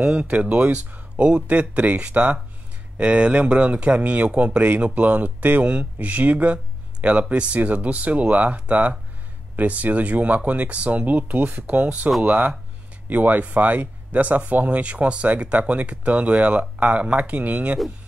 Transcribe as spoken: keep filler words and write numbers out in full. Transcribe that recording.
um, T dois ou T três, tá? É, lembrando que a minha eu comprei no plano T um Giga, ela precisa do celular, tá? Precisa de uma conexão Bluetooth com o celular e Wi-Fi. Dessa forma a gente consegue tá conectando ela à maquininha.